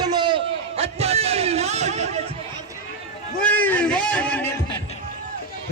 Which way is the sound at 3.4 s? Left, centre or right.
Centre.